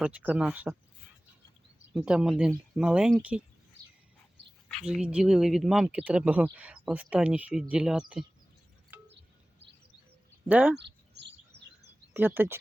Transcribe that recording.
Рочка наша. Там один маленький. Вже відділили від мамки, треба останніх відділяти. Да? П'ятачка.